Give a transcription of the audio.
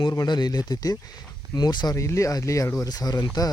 ಮೂರು ಬಂಡಲ್ ಇಲ್ಲಿ ಹತ್ತೈತಿ. 3000 ಇಲ್ಲಿ, ಅಲ್ಲಿ 2500 ಅಂತ.